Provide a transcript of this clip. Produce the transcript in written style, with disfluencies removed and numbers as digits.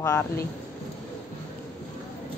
Farli.